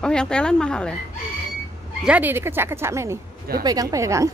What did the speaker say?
Oh, yang Thailand mahal ya? Jadi dikecak-kecak nih, dipegang-pegang.